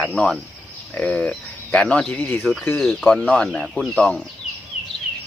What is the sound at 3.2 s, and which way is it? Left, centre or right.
Speech, centre.